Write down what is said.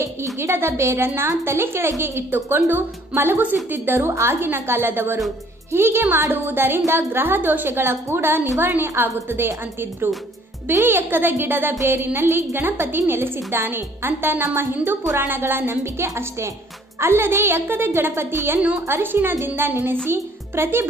ಈ ಗಿಡದ ಬೇರನ್ನ ತಲೆ ಕೆಳಗೆ ಇಟ್ಟುಕೊಂಡು ಮಲಗಿಸುತ್ತಿದ್ದರು ಆಗಿನ ಕಾಲದವರು. ಹೀಗೆ ಮಾಡುವುದರಿಂದ ಗ್ರಹ ದೋಷಗಳ ಕೂಡ ನಿವಾರಣೆ ಆಗುತ್ತದೆ ಅಂತಿದ್ರು. ಬಿಳಿ ಎಕ್ಕದ ಗಿಡದ ಬೇರಿನಲ್ಲಿ ಗಣಪತಿ ನೆಲೆಸಿದ್ದಾನೆ ಅಂತ ನಮ್ಮ ಹಿಂದೂ ಪುರಾಣಗಳ ನಂಬಿಕೆ ಅಷ್ಟೇ. ಅಲ್ಲದೆ ಎಕ್ಕದ ಗಣಪತಿಯನ್ನು ಅರಿಶಿಣದಿಂದ ನೆನೆಸಿ ಪ್ರತಿ